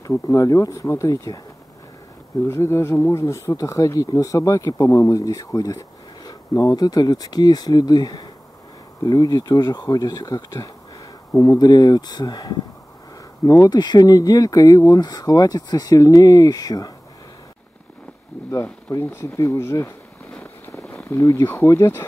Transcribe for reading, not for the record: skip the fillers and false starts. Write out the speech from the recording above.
Тут налет, смотрите. И уже даже можно что-то ходить. Но собаки, по-моему, здесь ходят. Но вот это людские следы. Люди тоже ходят как-то, умудряются. Но вот еще неделька, и он схватится сильнее еще. Да, в принципе, уже люди ходят.